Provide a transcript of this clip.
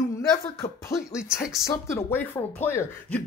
You never completely take something away from a player. You